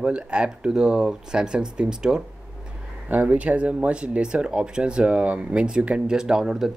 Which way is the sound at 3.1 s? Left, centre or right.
Right.